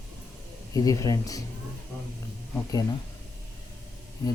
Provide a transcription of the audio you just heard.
ఇది ఫ్రెండ్స్, ఓకేనా?